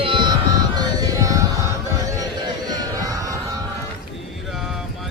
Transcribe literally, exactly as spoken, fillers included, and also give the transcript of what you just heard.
Srirama.